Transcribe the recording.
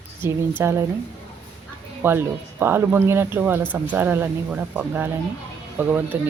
జీవించాలని, వాళ్ళు పాలు పొంగినట్లు వాళ్ళ సంసారాలన్నీ కూడా పొంగాలని భగవంతుని.